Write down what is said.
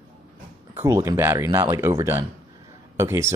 Cool looking battery, not like overdone. Okay, so